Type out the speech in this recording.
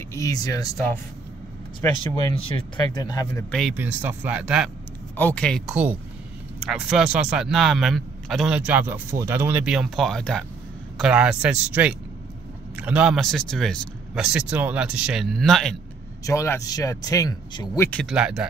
Easier and stuff, especially when she was pregnant, having a baby and stuff like that. Okay, cool. At first I was like, nah, man, I don't want to drive that Ford. I don't want to be on part of that. Because I said straight, I know how my sister is. My sister don't like to share nothing. She don't like to share a thing. She's wicked like that.